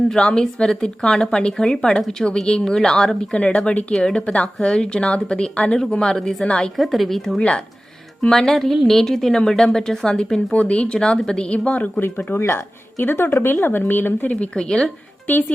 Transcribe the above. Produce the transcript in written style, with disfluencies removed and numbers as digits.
ராமேஸ்வரத்திற்கான பணிகள் படகு சேவையை மீள ஆரம்பிக்க நடவடிக்கை எடுப்பதாக ஜனாதிபதி அனுரகுமார திசநாயக்க தெரிவித்துள்ளார். மன்னாரில் நேற்றைய தினம் இடம்பெற்ற சந்திப்பின் போதே ஜனாதிபதி இவ்வாறு குறிப்பிட்டுள்ளார். இது தொடர்பில் அவர் மேலும் தெரிவிக்கையில், தேசிய